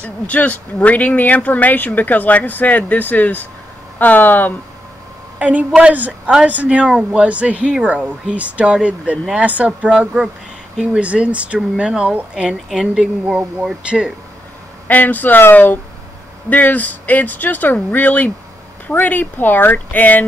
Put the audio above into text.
Just reading the information, because like I said, this is... And Eisenhower was a hero. He started the NASA program. He was instrumental in ending World War II. And so, it's just a really pretty part, and